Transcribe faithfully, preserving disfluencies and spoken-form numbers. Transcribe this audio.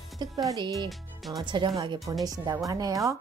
특별히 어, 저렴하게 보내신다고 하네요.